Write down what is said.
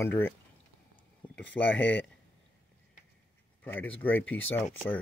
With the flathead. Pry this gray piece out first.